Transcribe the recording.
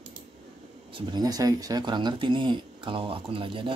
Sebenarnya saya kurang ngerti nih kalau akun Lazada.